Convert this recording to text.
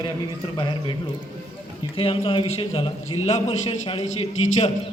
आम्ही मित्र बाहेर भेटलो, तिथे आमचा हा विषय झाला. जिल्हा परिषद शाळेचे टीचर.